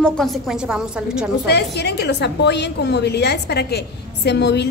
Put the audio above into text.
Como consecuencia vamos a luchar nosotros. ¿Ustedes quieren que los apoyen con movilidades para que se movilicen?